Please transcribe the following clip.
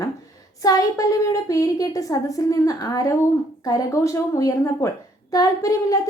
സായി പല്ലവിയുടെ പേര് കേട്ട് സദസ്സിൽ നിന്ന് ആരവവും കരഘോഷവും ഉയർന്നപ്പോൾ താല്പര്യമില്ലാത്ത.